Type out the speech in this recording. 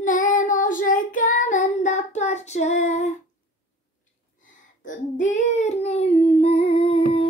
Ne može kamen da plače, dodirni me.